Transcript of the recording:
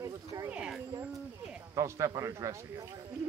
Don't step on a dresser yet.